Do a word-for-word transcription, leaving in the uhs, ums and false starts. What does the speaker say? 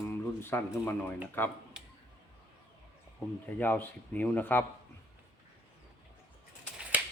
รุ่นสั้นขึ้นมาหน่อยนะครับ ผมจะยาว สิบ นิ้วนะครับ